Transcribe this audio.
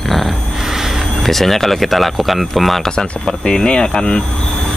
Nah, biasanya kalau kita lakukan pemangkasan seperti ini akan